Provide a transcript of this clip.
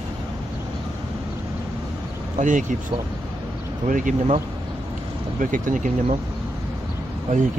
Olhem aqui, pessoal. Estão a ver aqui a minha mão? Estão a ver o que é que tenho aqui na minha mão? Olhem aqui.